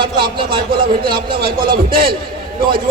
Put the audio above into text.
वाटलं आपल्या बायकोला भेटेल, आपल्या बायकोला भेटेल. तेव्हा.